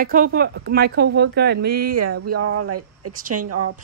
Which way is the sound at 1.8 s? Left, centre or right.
Right.